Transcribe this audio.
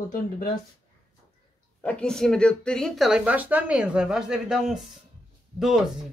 Contorno do braço. Aqui em cima deu 30, lá embaixo dá menos. Lá embaixo deve dar uns 12.